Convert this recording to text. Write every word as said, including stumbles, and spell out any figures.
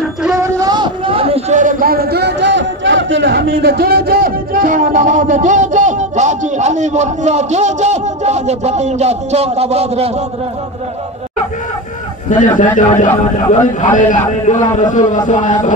Ali Sher Khan Junejo, Abdul Hamid Junejo, Shah Nawaz Junejo, Haji Ali Murtaza Junejo, پنهنجي بدين جا چوڪ آباد رهن. سڄا سڄا جا غريب هاريلا غلام رسول وسواڻا.